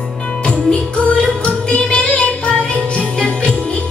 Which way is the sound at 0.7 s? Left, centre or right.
Left.